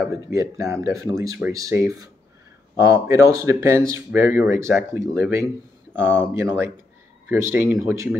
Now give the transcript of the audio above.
With Vietnam, definitely it's very safe. It also depends where you're exactly living. Like if you're staying in Ho Chi Minh.